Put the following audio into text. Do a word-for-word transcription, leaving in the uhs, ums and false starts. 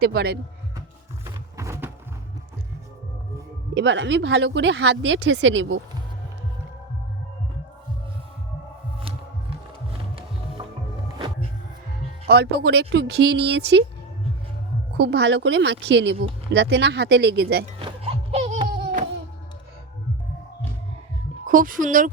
পারেন। এবার আমি ভালো করে হাত দিয়ে ঠেসে নেব। অল্প করে একটু ঘি নিয়েছি, খুব ভালো করে মাখিয়ে নেব যাতে না হাতে লেগে যায়। খুব সুন্দর।